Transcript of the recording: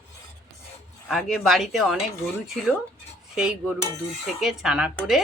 আগে বাড়িতে অনেক গরু ছিল, সেই গরুর দুধ থেকে ছানা করে।